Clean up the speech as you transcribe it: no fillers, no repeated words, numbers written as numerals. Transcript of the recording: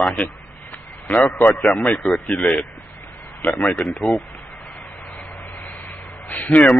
แล้วก็จะไม่เกิดกิเลส และไม่เป็นทุกข์ เนี่ย